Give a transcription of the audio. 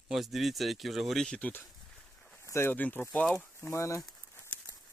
Ось дивіться, які вже горіхи тут. Цей один пропав у мене.